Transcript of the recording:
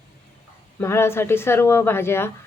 म्हाळासाठी सर्व भाज्या.